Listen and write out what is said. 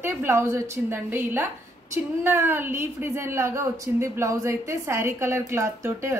Blouse వచ్చిందండి. ఇలా చిన్న లీఫ్ డిజైన్ లాగా వచ్చింది బ్లౌజ్ అయితే, శారీ కలర్ క్లాత్ తోటే.